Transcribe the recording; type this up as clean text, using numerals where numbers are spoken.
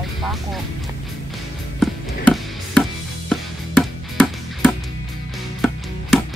Pako.